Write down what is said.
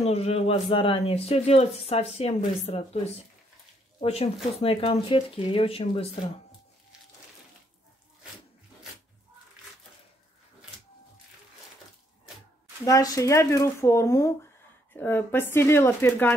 Уже у вас заранее. Все делается совсем быстро. То есть очень вкусные конфетки и очень быстро. Дальше я беру форму, постелила пергамент.